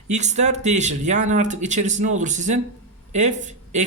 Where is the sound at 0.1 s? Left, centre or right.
Centre.